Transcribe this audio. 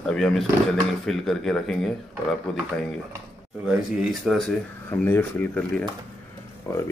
अभी हम इसको चलेंगे, फिल करके रखेंगे और आपको दिखाएंगे। तो गाइस ये इस तरह से हमने ये फिल कर लिया है और अभी।